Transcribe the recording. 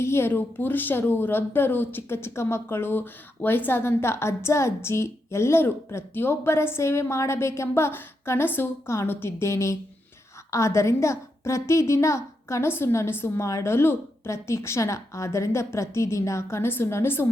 ಸ್ತ್ರೀಯರು, ಪುರುಷರು, ವೃದ್ಧರು, ಚಿಕ್ಕ ಚಿಕ್ಕ ಮಕ್ಕಳು, ವಯಸ್ಸಾದಂಥ ಅಜ್ಜ ಅಜ್ಜಿ ಎಲ್ಲರೂ ಪ್ರತಿಯೊಬ್ಬರ ಸೇವೆ ಮಾಡಬೇಕೆಂಬ ಕನಸು ಕಾಣುತ್ತಿದ್ದೇನೆ. ಆದ್ದರಿಂದ ಪ್ರತಿದಿನ ಕನಸು ನನಸು ಮಾಡಲು ಪ್ರತಿ ಕ್ಷಣ, ಆದ್ದರಿಂದ ಪ್ರತಿದಿನ ಕನಸು ನನಸು.